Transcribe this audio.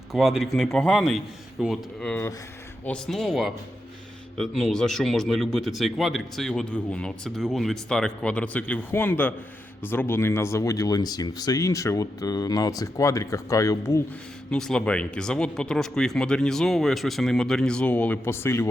Квадрик непоганий. От, основа, ну, за що можна любити цей квадрик, це його двигун. Це двигун від старих квадроциклів Honda, зроблений на заводі Loncin. Все інше, от, на оцих квадриках Kayo Bull, ну, слабенькі. Завод потрошку їх модернізовує, щось вони модернізовували, посилювали.